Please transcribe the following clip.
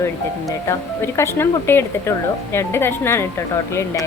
എടുത്തിട്ടുണ്ട് കേട്ടോ. ഒരു കഷ്ണം പുട്ടേ എടുത്തിട്ടുള്ളൂ, 2 കഷ്ണമാണ് കേട്ടോ ടോട്ടൽ ഉണ്ടായത്.